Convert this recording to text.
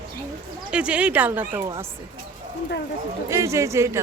এই যে এই ডালটাতেও আছে, এই যে এই ডাল।